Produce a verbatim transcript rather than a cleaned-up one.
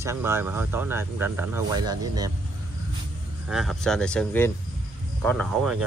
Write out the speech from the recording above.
Sáng mời mà thôi, tối nay cũng rảnh rảnh thôi quay lên với anh em. Ha, hộp sơn thì sơn zin có nổ nha.